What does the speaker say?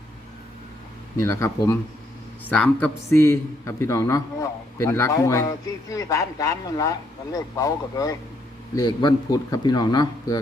นี่แหละครับผม3กับ4ครับพี่น้องเนาะเป็นหลักหน่วย 4433นั่นละมันเลขเป๋าก็เลย เลขวันพุธครับพี่น้องเนาะเพื่อ